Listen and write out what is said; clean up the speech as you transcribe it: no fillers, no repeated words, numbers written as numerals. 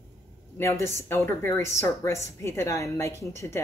Now, this elderberry syrup recipe that I am making today